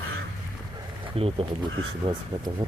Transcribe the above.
Лютого 2025.